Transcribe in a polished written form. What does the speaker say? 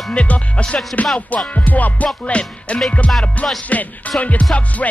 Nigga, or shut your mouth up before I buck lead and make a lot of bloodshed. Turn your tux red.